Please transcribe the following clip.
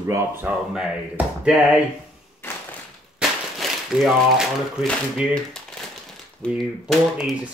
Rob's Homemade. And today we are on a crisp review. We bought these.